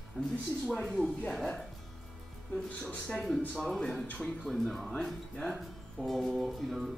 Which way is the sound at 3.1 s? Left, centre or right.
Centre.